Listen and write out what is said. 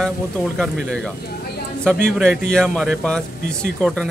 वो तोड़ कर मिलेगा। सभी वैरायटी है हमारे पास, पीसी कॉटन।